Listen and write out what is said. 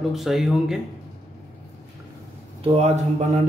लोग सही होंगे। तो आज हम बनाने।